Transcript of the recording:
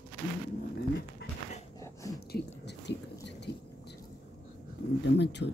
ঠিক আছে, ঠিক আছে, ঠিক আছে। তুমি তোমার।